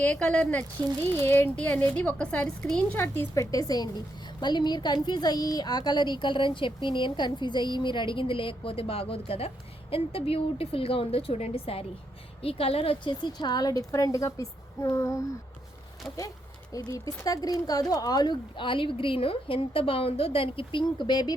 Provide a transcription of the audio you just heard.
ఏ colour నచ్చింది ఏంటి అనేది ఒక్కసారి స్క్రీన్ షాట్ తీసి పెట్టేసేయండి. మళ్ళీ మీరు కన్ఫ్యూజ్ అయ్యి ఆ కలర్ ఈ కలర్ అని చెప్పి నేను కన్ఫ్యూజ్ అయ్యి మీరు అడిగింది లేకపోతే బాగోదు కదా. ఎంత బ్యూటిఫుల్గా ఉందో చూడండి శారీ. ఈ కలర్ వచ్చేసి చాలా డిఫరెంట్గా ఓకే, ఇది పిస్తా గ్రీన్ కాదు, ఆలివ్ గ్రీన్. ఎంత బాగుందో. దానికి పింక్ బేబీ.